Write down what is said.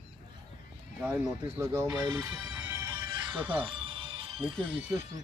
જાહેર નોટિસ લગાવવામાં આવેલી છે તથા નીચે વિશેષ.